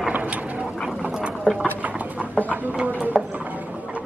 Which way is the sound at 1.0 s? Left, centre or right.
Right.